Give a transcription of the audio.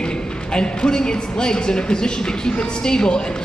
And putting its legs in a position to keep it stable and